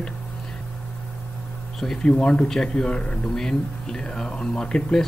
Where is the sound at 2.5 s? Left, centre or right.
Centre.